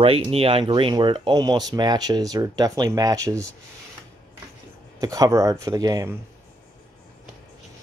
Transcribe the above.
Bright neon green where it almost matches, or definitely matches, the cover art for the game.